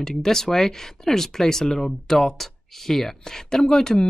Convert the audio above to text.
This way, then I just place a little dot here. Then I'm going to